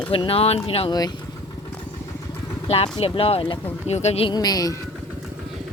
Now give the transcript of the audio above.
เพิ่นนอนพี่น้องเอ้ย หลับเรียบร้อยแล้ว ผมอยู่กับหญิงแม่